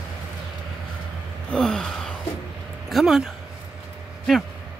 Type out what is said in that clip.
Oh, come on. Here.